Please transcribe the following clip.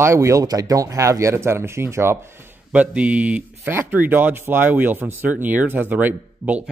Flywheel, which I don't have yet, it's at a machine shop, but the factory Dodge flywheel from certain years has the right bolt.